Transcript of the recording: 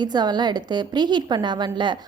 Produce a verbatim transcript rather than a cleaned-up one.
பீட்சாவெல்லாம் எடுத்து ப்ரீஹீட் பண்ண அவனில்.